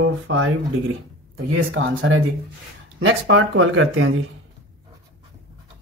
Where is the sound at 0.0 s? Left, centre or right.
Right.